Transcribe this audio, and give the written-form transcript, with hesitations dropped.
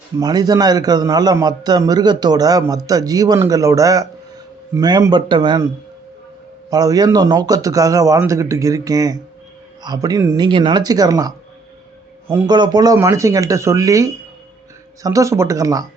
மனிதனாக இருக்கிறதுனால மற்ற மிருகத்தோட மற்ற ஜீவன்களோட மேம்பட்டவன், பல உயர்ந்த நோக்கத்துக்காக வாழ்ந்துக்கிட்டு இருக்கேன் அப்படின்னு நீங்கள் நினச்சிக்கரலாம். உங்களை போல் மனுஷங்கள்ட்ட சொல்லி சந்தோஷப்பட்டுக்கலாம்.